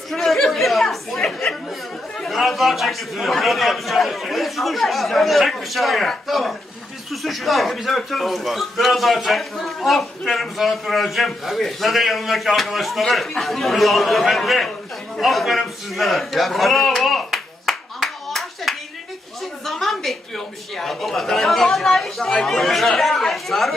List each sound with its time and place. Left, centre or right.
0.1 s chatter: centre
2.1 s a man's voice: centre
15.1 s a sound: centre
19.6 s a man's voice: centre